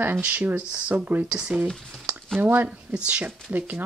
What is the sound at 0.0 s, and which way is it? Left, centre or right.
Speech, right.